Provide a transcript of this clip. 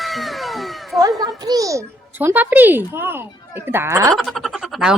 সোন পাপড়ি। সোন পাপড়ি? হ্যাঁ। একটু দাও দাও।